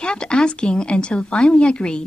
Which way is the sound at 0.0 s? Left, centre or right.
Centre.